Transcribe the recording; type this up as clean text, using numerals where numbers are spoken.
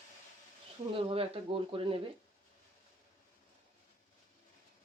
সুন্দরভাবে একটা গোল করে নেবে।